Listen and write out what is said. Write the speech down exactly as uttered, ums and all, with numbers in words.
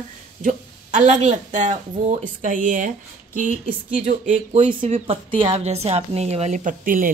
जो अलग लगता है वो इसका ये है कि इसकी जो एक कोई सी भी पत्ती, आप जैसे आपने ये वाली पत्ती ले।